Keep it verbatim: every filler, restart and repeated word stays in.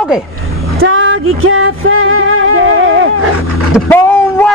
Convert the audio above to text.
Doggy. Doggy Cafe. The bone.